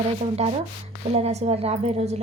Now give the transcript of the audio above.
ఎవరైతే ఉంటారో తులారాశి వారు రాబోయే రోజుల్లో.